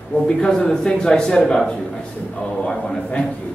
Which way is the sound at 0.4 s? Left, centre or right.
Centre.